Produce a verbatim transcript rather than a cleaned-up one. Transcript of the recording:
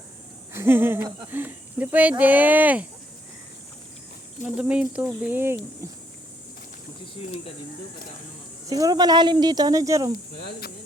Hindi pwede. Madumi yung tubig. Magsiswimming ka din doon. Katako naman. Siguro malalim dito. Ano, Jerome? Malalim yan.